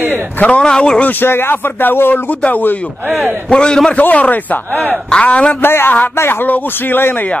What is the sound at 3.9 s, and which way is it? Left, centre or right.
Speech, left.